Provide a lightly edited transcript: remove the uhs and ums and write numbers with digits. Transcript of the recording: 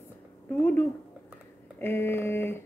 Tudo.